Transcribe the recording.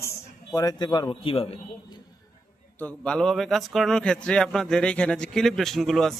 করাইতে পারবো কিভাবে। তো ভালোভাবে কাজ করানোর ক্ষেত্রে আপনাদের এইখানে যে ক্যালিব্রেশনগুলো আছে।